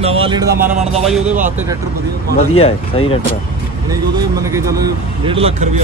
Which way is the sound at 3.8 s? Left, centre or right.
Centre.